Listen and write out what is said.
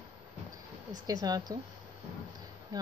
इसके साथ हूँ।